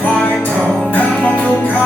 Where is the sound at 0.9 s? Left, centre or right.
Left.